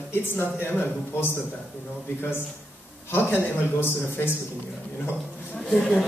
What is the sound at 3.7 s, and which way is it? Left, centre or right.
Speech, left.